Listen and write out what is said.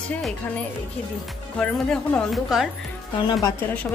এখানে রেখে দিই। ঘরের মধ্যে এখন অন্ধকার, কেননা বাচ্চারা সবাই।